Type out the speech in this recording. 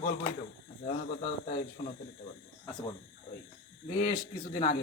গল্পই দাও। আচ্ছা, আমার কথা তাই শোনো তাহলে একটা গল্প। আচ্ছা বলো। ওই বেশ কিছুদিন আগে।